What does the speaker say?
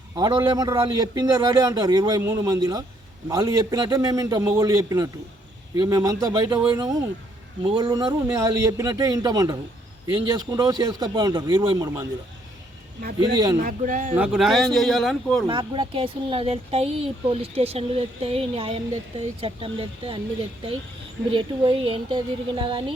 ఆడవాళ్ళు ఏమంటారు, వాళ్ళు చెప్పిందే రెడీ అంటారు. 23 మందిలో వాళ్ళు చెప్పినట్టే మేము వింటాం, మొగోళ్ళు చెప్పినట్టు. ఇక మేమంతా బయట పోయినాము, మొగోళ్ళు ఉన్నారు, మేము వాళ్ళు చెప్పినట్టే వింటామంటారు. ఏం చేసుకుంటావో చేసుకోపో అంటారు 23 మందిలో. ఇది అన్న. మాకు కూడా నాకు న్యాయం చేయాలని కోరు. మాకు కూడా కేసులు తెలుస్తాయి, పోలీస్ స్టేషన్లు తెలుస్తాయి, న్యాయం తెలుస్తాయి, చట్టం తెలుస్తాయి, అన్నీ తెలుస్తాయి. మీరు ఎటు పోయి ఎంత తిరిగినా కానీ.